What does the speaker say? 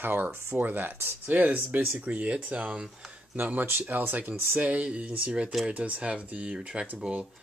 Power for that. So yeah, this is basically it. Not much else I can say. You can see right there it does have the retractable